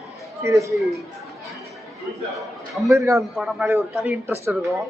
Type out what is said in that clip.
Seriously Amir Khan படம்னாலே ஒரு தனி interest இருக்கும்.